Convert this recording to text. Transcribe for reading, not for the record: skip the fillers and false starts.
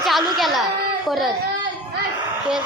चालू केला परत.